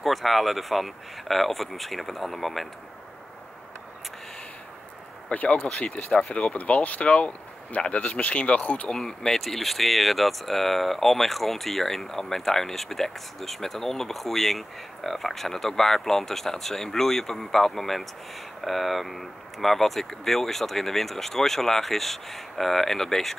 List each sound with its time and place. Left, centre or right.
0.0 s speech: centre
5.3 s speech: left
8.9 s speech: centre